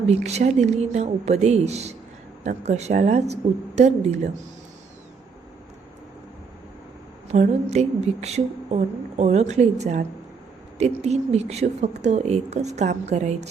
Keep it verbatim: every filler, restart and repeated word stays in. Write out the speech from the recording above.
भिक्षा दिली ना उपदेश, ना कशालाच उत्तर दिलं. म्हणून ते भिक्षू म्हणून ओळखले जात. ते तीन भिक्षू फक्त एकच काम करायचे.